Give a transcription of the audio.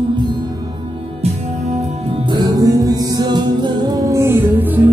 But it's so lonely.